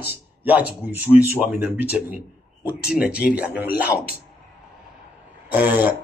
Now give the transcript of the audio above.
Yacht gu nsuo yi so a menam bi kyɛ me ho. Wote Nigeria nwom loud.